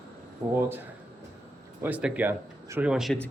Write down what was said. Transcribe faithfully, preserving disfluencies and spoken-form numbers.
От. Ось таке. Що ж я вам ще